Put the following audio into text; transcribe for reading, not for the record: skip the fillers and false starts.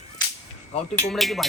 गावठी कोंबड्याची भाजी.